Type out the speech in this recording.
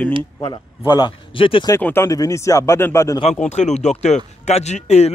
Voilà. Voilà. J'ai été très content de venir ici à Baden-Baden rencontrer le docteur Kadji et